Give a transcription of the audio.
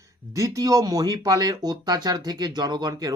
দ্বিতীয় মহিপালের অত্যাচার থেকে জনগণকে